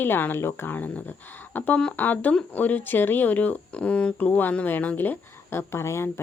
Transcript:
ാണല്ലോ കാണുന്നത്. അപ്പം അതും ഒരു ചെറിയൊരു ക്ലൂ ആണെന്ന് വേണമെങ്കിൽ പറയാൻ.